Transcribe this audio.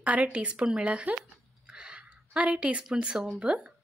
அரை டீஸ்பூன் மிளகு, அரை டீஸ்பூன் சோம்பு.